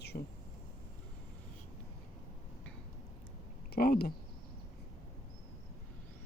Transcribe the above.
Що? Правда?